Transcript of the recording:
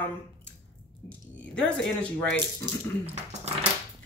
There's an energy, right?